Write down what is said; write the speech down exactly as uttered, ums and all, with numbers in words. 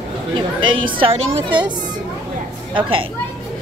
You, are you starting with this? Yes. Okay.